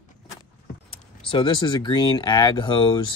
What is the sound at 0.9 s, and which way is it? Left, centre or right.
Speech, centre.